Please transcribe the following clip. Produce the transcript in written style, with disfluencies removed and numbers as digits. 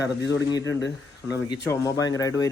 ഛർദി തുടങ്ങിയിട്ടുണ്ട്. നമുക്ക് ചുമ ഭയങ്കരമായിട്ട്.